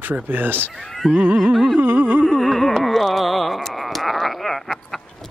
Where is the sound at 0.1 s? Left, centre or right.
Right.